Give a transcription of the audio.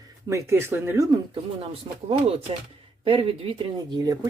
Ми кисле не любимо, тому нам смакувало це перві 2-3 неділі.